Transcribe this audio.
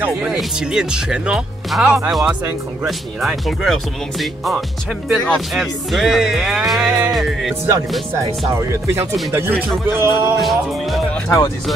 让我们一起练拳哦。好，来，我要先 congrats 你来。 Congrats 有什么东西？哦，Champion of FC。对，我知道你们在沙捞越非常著名的 YouTuber 哦。猜我几岁？